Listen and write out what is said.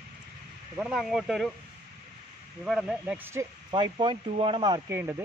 ഇവിടെ നിന്ന് അങ്ങോട്ടൊരു ഇവിടെ നിന്ന് നെക്സ്റ്റ് 5.2 ആണ് മാർക്ക് ചെയ്യേണ്ടത്.